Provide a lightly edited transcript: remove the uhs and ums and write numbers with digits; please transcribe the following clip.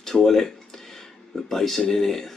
Toilet with a basin in it.